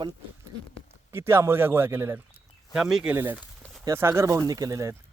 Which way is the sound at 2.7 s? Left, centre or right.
Centre.